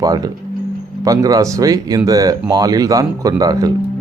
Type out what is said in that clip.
பங்கராசுவை இந்த மாலில் தான் கொன்றார்கள்.